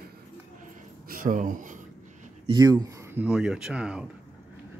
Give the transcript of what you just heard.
So you nor your child.